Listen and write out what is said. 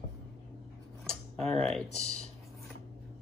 All right.